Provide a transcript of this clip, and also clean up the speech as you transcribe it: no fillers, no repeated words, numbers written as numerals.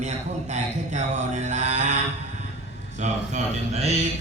แม่คงตายคือเจ้าเอานั่นล่ะ เศร้าเศร้าจังได